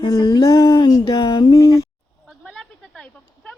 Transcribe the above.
Hala, ang dami. Pag malapit na tayo, saan